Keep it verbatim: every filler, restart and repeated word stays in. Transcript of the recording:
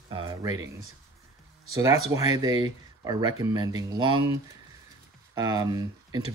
uh, ratings. So that's why they are recommending long um,